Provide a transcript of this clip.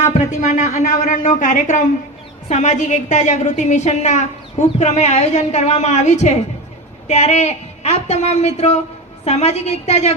પ્રતિમાના અનાવરણનો કાર્યક્રમ સામાજિક એકતા જાગૃતિ મિશનના ઉપક્રમે આયોજન કરવામાં આવ્યું છે, ત્યારે આપ તમામ મિત્રો સામાજિક એકતા